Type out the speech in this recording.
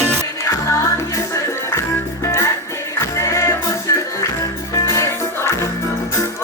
Seni alan yaşarım, dertlerimle boşanırım. Mest oldum.